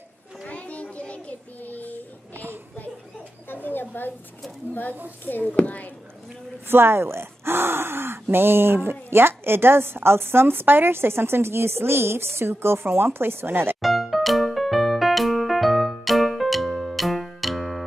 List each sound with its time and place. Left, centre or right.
0.5 s child singing: left
2.3 s a sound: right
3.6 s a sound: left
5.2 s a child's voice: left
6.7 s speech: right
13.7 s music: centre